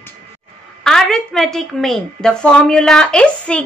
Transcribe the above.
Arithmetic mean. The formula is